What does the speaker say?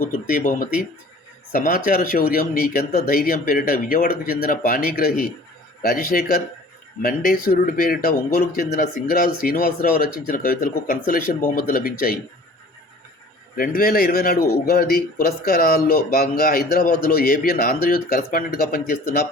తృతీయ బహుమతి, సమాచార శౌర్యం నీకెంత ధైర్యం పేరిట విజయవాడకు చెందిన పాణిగ్రహి రాజశేఖర్, మండేశ్వరుడి పేరిట ఒంగోలుకు చెందిన సింగరాజు శ్రీనివాసరావు రచించిన కవితలకు కన్సలేషన్ బహుమతి లభించాయి. 2024 ఉగాది పురస్కారాల్లో భాగంగా హైదరాబాద్లో ఏబిఎన్ ఆంధ్రజ్యోతి కరస్పాండెంట్గా పనిచేస్తున్న.